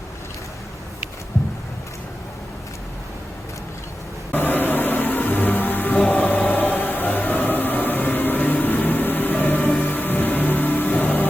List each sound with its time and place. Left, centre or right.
4.3 s music: left